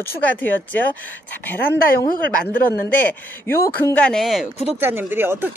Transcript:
추가되었죠. 자, 베란다용 흙을 만들었는데 요 근간에 구독자님들이 어떻게